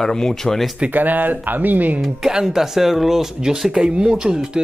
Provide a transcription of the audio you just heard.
Mucho en este canal, a mí me encanta hacerlos, yo sé que hay muchos de ustedes.